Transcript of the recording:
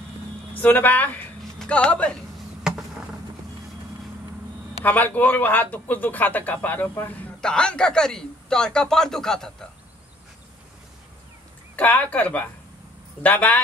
सुनबा। कहा बहनी? हमार गोर वहाँ दुख दुखाता कपारों पर। तो हम का करी, तोहर कपार दुखाता था। का करबा दबा।